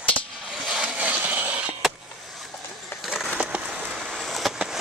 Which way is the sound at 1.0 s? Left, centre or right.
Right.